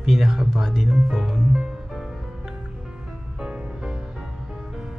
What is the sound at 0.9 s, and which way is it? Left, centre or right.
Music, centre.